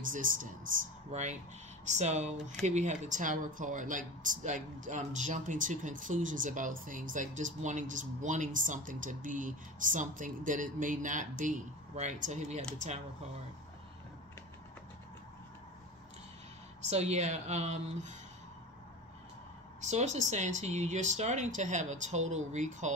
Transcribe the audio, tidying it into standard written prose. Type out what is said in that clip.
Existence, right? So here we have the Tower card, like jumping to conclusions about things, like just wanting something to be something that it may not be, right? So here we have the Tower card. So yeah, Source is saying to you, you're starting to have a total recall.